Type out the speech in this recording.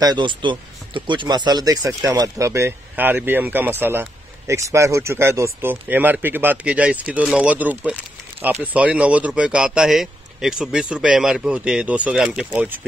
है दोस्तों। तो कुछ मसाले देख सकते हैं हमारे तरफ है, RBM का मसाला एक्सपायर हो चुका है दोस्तों। MRP की बात की जाए इसकी तो 90 रुपये, आप सॉरी 90 रुपये का आता है, 120 रुपये MRP होती है 200 ग्राम के पाउच।